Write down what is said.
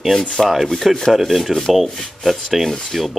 inside. We could cut it into the bolt. That's stainless steel bolt.